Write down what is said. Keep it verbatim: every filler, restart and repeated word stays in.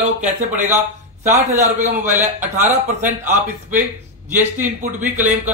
वो कैसे पड़ेगा। साठ हजार रुपए का मोबाइल है, अठारह परसेंट आप इस पे G S T input भी क्लेम कर।